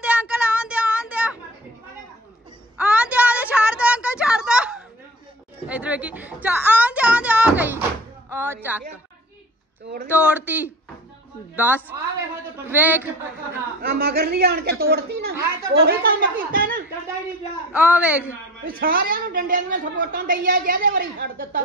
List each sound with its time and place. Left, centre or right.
0.0 s a sound: centre
2.8 s a sound: centre
5.7 s music: centre
8.3 s a sound: centre
8.6 s a woman's voice: centre
10.0 s a woman's voice: centre
13.7 s a woman's voice: right
17.7 s speech: centre
18.7 s a woman's voice: right